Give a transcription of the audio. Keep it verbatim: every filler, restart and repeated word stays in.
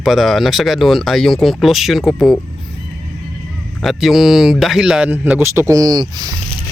Para nang sa ganun ay yung conclusion ko po at yung dahilan na gusto kong.